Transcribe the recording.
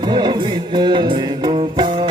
Govind. Gopal.